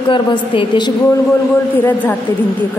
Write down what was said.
बसते, ते अशी गोल गोल गोल फिरत जाते भिंतीकडे.